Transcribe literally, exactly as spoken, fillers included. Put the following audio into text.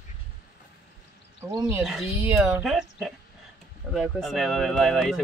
Oh mio Dio. Vabbè, questo Vabbè, vabbè, vai, vai.